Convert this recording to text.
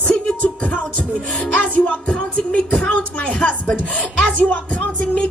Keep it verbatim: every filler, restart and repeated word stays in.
Continue to count me. As you are counting me, count my husband. As you are counting me,